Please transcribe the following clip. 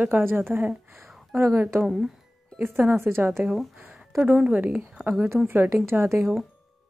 कहा जाता है। और अगर तुम इस तरह से चाहते हो तो don't worry, अगर तुम फ्लर्टिंग चाहते हो।